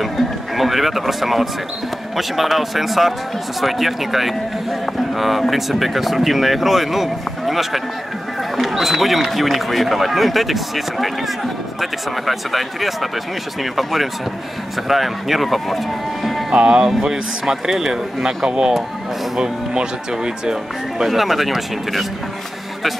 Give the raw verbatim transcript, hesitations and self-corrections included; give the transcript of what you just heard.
Ну, ребята просто молодцы. Очень понравился Инсарт со своей техникой, э, в принципе, конструктивной игрой. Ну, немножко, в общем, будем и у них выигрывать. Ну, Интетикс есть Интетикс. С Интетиксом играть всегда интересно, то есть мы еще с ними поборемся, сыграем, нервы попортим. А вы смотрели, на кого вы можете выйти в Нам это не очень интересно. То есть